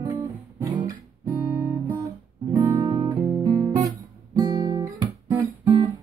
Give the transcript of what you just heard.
(no speech)